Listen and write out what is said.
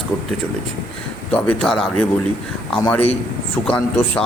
করতে চলেছি। তবে তার আগে বলি, আমার এই সুকান্ত।